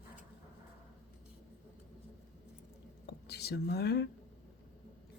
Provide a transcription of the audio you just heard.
꼭지점을.